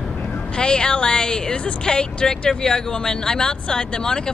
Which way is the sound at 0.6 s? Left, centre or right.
Left.